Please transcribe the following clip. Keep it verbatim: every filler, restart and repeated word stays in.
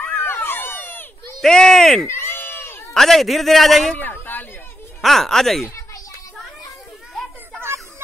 तीन। आ जाइए, धीरे धीरे आ जाइए। हाँ आ जाइए।